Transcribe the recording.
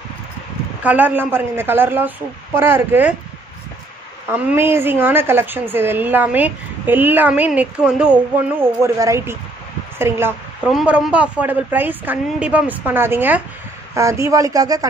கலர்லாம் பாருங்கள், இந்த கலர்லாம் சூப்பராக இருக்குது. அமேசிங்கான கலெக்ஷன்ஸ் இது எல்லாமே. எல்லாமே நெக்கு வந்து ஒவ்வொன்றும் ஒவ்வொரு வெரைட்டி, சரிங்களா? ரொம்ப ரொம்ப அஃபோர்டபுள் ப்ரைஸ், கண்டிப்பாக மிஸ் பண்ணாதீங்க. தீபாவளிக்காக.